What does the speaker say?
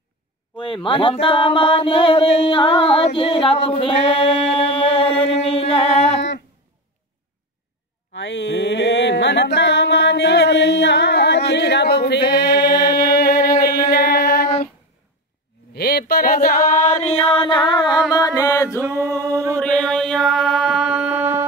ओए मनतां मन दियां जी रब फेर मिलै। हाय, मनतां मन दियां जी रब फेर मिलै। हे पर जारियां ना मनजूर होइयां।